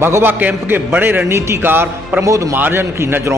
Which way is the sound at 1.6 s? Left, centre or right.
Right.